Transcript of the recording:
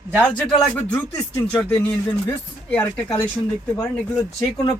যার যেটা লাগবে দ্রুত স্ক্রিনশট দিয়ে নিয়ে নেবেন ভিউয়ার্স। এই আরেকটা কালেকশন দেখতে পারেন, এগুলো যে কোনো